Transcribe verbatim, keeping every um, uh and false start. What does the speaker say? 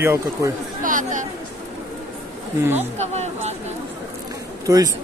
Материал какой? Вата. Хлопковая вата. То есть.